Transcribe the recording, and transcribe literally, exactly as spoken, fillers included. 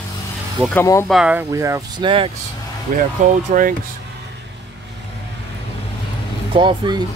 Well, come on by. We have snacks, we have cold drinks, coffee.